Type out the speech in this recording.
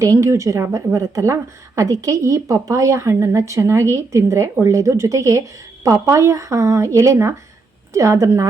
Dengue ಜ್ವರ ಬರುತ್ತಲ್ಲ, ಅದಕ್ಕೆ ಈ ಪಪಾಯ ಹಣ್ಣನ್ನು ಚೆನ್ನಾಗಿ ತಿಂದರೆ ಒಳ್ಳೆಯದು. ಜೊತೆಗೆ ಪಪಾಯ ಎಲೆನ ಅದನ್ನು.